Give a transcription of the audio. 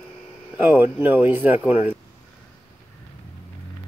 Oh, no, he's not going under.